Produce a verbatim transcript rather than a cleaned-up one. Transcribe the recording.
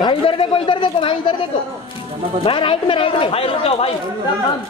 भाई इधर देखो, इधर देखो भाई, इधर देखो भाई, राइट में, राइट में। भाई रुक जाओ भाई।